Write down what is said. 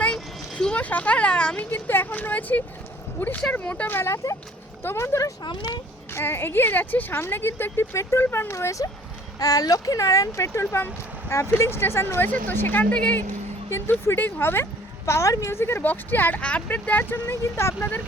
শুভ সকাল। আর আমি কিন্তু এখন রয়েছি উড়িষ্যার মোটো মেলাতে। তো বন্ধুরা, সামনে এগিয়ে যাচ্ছি, সামনে কিন্তু একটি পেট্রোল পাম্প রয়েছে, Lakshminarayan petrol pump filling station রয়েছে। তো সেখান থেকেই কিন্তু ফিটিং হবে পাওয়ার মিউজিকের বক্সটি। আর আপডেট দেওয়ার জন্যই কিন্তু আপনাদের।